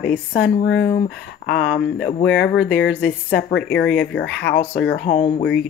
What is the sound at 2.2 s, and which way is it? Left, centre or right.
Speech, left.